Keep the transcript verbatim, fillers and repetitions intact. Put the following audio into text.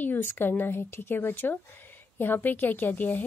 Use करना है। ठीक है बच्चों, यहाँ पे क्या क्या दिया है।